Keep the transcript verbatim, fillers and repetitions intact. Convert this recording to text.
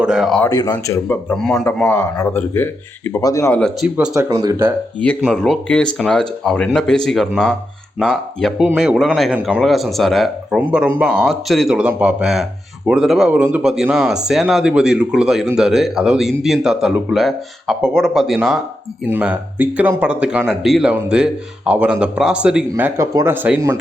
Audio launch ரொம்ப பிரம்மாண்டமாக நடந்திருக்கு. இப்போ பார்த்தீங்கன்னா அதில் சீஃப் கெஸ்ட்டாக கலந்துக்கிட்ட இயக்குனர் லோகேஷ் கனகராஜ் அவர் என்ன பேசிக்காருன்னா, நான் எப்பவுமே உலகநாயகன் கமலஹாசன் சாரை ரொம்ப ரொம்ப ஆச்சரியத்தோடு தான் பார்ப்பேன். ஒரு தடவை அவர் வந்து பார்த்தீங்கன்னா சேனாதிபதி லுக்கில் தான் இருந்தார், அதாவது இந்தியன் தாத்தா லுக்கில். அப்போ கூட பார்த்தீங்கன்னா நம்ம விக்ரம் படத்துக்கான டீலை வந்து அவர் அந்த ப்ராஸ்தட்டிக் மேக்கப்போட சைன் பண்ணுற.